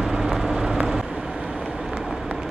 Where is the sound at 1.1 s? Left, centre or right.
Right.